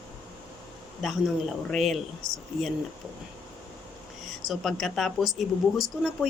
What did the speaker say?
Dahon ng laurel. So, yan na po. So, pagkatapos, ibubuhos ko na po.